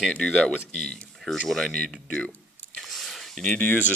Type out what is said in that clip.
Can't do that with E. Here's what I need to do. You need to use a